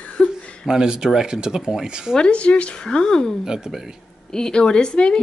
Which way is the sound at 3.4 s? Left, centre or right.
Centre.